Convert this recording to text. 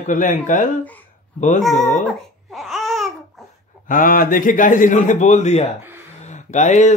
कर ले अंकल, बोल दो। हाँ देखिए गाइस, इन्होंने बोल दिया। गाइस।